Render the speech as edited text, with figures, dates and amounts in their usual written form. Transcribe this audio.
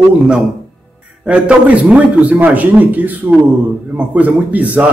ou não. Talvez muitos imaginem que isso é uma coisa muito bizarra.